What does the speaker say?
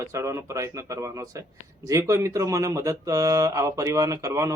પહોંચાડવાનો પ્રયત્ન કરવાનો છે. જે કોઈ મિત્રો મને મદદ આવા પરિવારને કરવાનો.